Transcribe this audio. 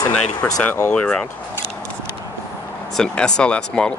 To 90% all the way around. It's an SLS model.